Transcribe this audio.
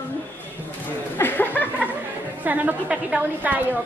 Sana magkita-kita ulit tayo.